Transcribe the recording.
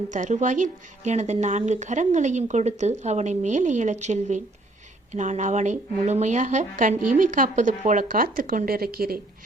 தருவாயில் எனது 4 கரங்களையும் கொடுத்து அவனை மேலே எழச் செல்வேன். நான் அவனை முழுமையாக கண் இமை காப்பது போல காத்து கொண்டிருக்கிறேன்.